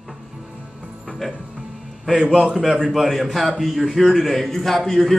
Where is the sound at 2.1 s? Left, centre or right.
Centre.